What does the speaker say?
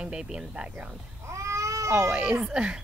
Baby in the background. Always.